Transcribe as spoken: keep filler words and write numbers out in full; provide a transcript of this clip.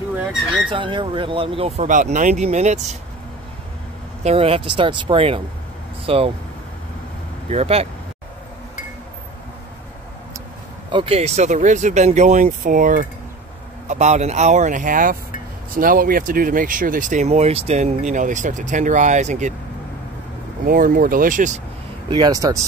Two racks of ribs on here. We're gonna let them go for about ninety minutes. Then we're gonna have to start spraying them. So, be right back. Okay, so the ribs have been going for about an hour and a half. So now what we have to do to make sure they stay moist and, you know, they start to tenderize and get more and more delicious, we gotta start